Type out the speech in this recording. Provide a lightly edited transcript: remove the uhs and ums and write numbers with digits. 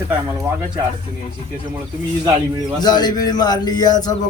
टायमाला वाघाची अडचण यायची, त्याच्यामुळे तुम्ही ही जाळी बिळी जाळी बिळी मारली याचा.